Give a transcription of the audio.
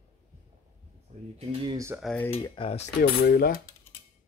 So you can use a steel ruler.